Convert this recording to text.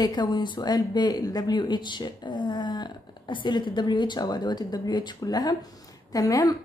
كون سؤال بال WH، أسئلة ال WH أو أدوات ال WH كلها، تمام.